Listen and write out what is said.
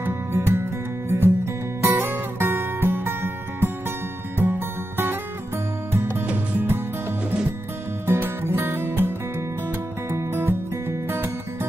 (no speech)